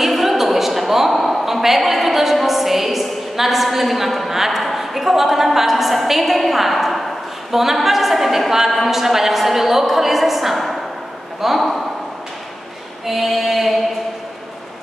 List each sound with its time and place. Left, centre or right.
0.0 s a sound: centre
7.5 s a woman's voice: centre
13.0 s a woman's voice: centre